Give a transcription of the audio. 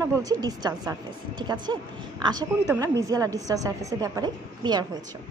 বলছি distal surface, ঠিক আছে? আশা করি তোমরা মিজিয়াল আর ডিস্টাল সারফেসের ব্যাপারে ক্লিয়ার হয়েছো।